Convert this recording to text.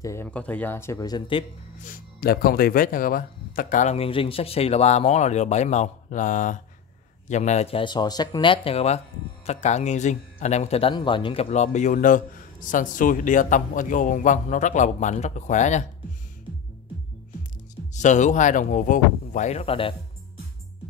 Thì em có thời gian sẽ vệ sinh tiếp. Đẹp không tì vết nha các bác. Tất cả là nguyên riêng sexy là ba món là đều 7 màu, là dòng này là chạy sò sắc nét nha các bác. Tất cả nguyên zin, anh em có thể đánh vào những cặp loa Pioneer, Sansui, Diatom, Onkyo vân vân, nó rất là mạnh, rất là khỏe nha. Sở hữu hai đồng hồ vô, vảy rất là đẹp.